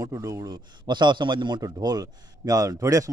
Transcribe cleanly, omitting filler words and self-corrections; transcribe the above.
મોટું ડોવડું, વસાવા સમાજનું મોટું ઢોલ, ઢોળિયા.